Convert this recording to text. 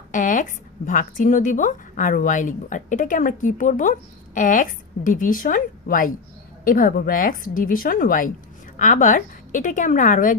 X ভাগ চিহ্ন দিব আর ওয়াই লিখবো। আর এটাকে আমরা কি পড়বো? X division Y, এভাবে পড়বো, x division Y. আবার এটাকে আমরা আরও এক